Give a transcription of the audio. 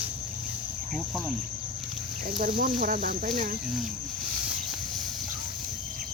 খুব ফলন। একবার মন ভরা দাম, তাই না? হুম।